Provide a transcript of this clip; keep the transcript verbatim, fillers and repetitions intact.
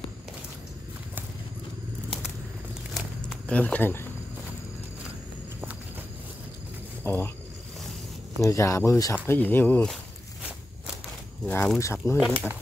Cái bên đây này. Ủa, này gà bư sập cái gì vậy? Gà bư sập nó gì các bạn.